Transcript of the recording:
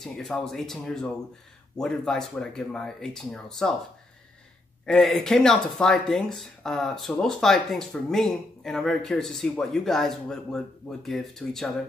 If I was 18 years old, what advice would I give my 18-year-old self? And it came down to 5 things. So those 5 things for me, and I'm very curious to see what you guys would give to each other.